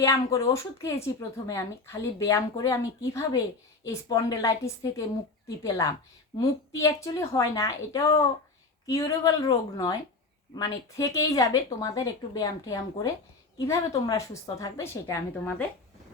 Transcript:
ব্যায়াম করে ওষুধ খেয়েছি প্রথমে, আমি খালি ব্যায়াম করে আমি কিভাবে এই স্পন্ডেলাইটিস থেকে মুক্তি পেলাম। মুক্তি অ্যাকচুয়ালি হয় না, এটাও কিউরেবল রোগ নয়, মানে থেকেই যাবে। তোমাদের একটু ব্যায়াম ট্যায়াম করে কিভাবে তোমরা সুস্থ থাকবে সেটা আমি তোমাদের।